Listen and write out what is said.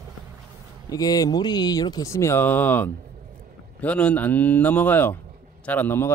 이게 물이 이렇게 있으면 벼는 안 넘어가요. 잘 안 넘어가요.